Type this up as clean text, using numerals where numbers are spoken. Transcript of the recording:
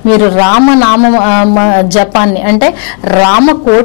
మీరు రామనామ జపాన్ని అంటే రామకోటి.